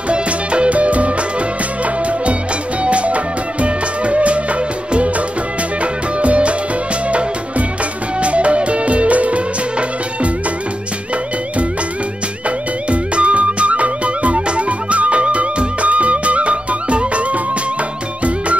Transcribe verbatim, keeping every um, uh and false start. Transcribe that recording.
(no speech)